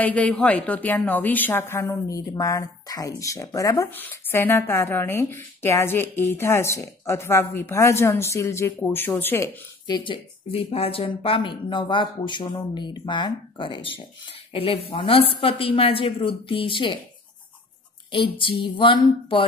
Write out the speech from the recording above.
ગઈ હોય તો ત્યાં નવી શાખાનું નિર્માણ થાય છે, બરાબર? શેના કારણે? કે આ જે એધા છે અથવા વિભાજનશીલ જે કોષો છે કે જે વિભાજન પામી નવા કોષોનું નિર્માણ કરે છે. એટલે વનસ્પતિમાં જે વૃદ્ધિ છે એ જીવન